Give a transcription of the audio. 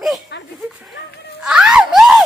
Ay!